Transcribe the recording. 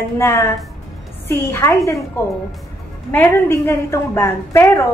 Na si Hayden Kho, meron din ganitong bag, pero